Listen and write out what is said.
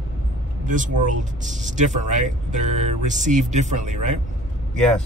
This world is different, right? They're received differently, right? Yes.